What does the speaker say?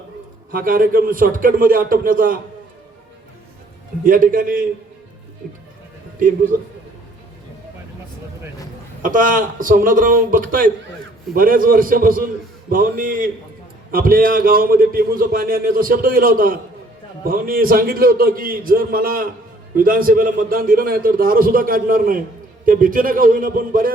हा कार्यक्रम शॉर्टकटमध्ये आटपण्याचा या ठिकाणी टेंभूचं आता सोमनाथराव बघतायत, बऱ्याच वर्षापासून भाऊंनी आपल्या या गावामध्ये टेंभूचं पाणी आणण्याचा शब्द दिला होता. भाऊंनी सांगितलं होतं की जर मला विधानसभेला मतदान दिलं नाही तर दारू सुद्धा काढणार नाही. त्या भीतीनं का होईना पण बऱ्याच.